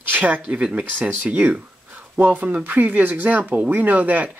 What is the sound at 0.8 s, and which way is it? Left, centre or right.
Speech, right.